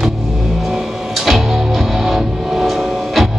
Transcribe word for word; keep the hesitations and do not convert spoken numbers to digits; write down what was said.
(no speech)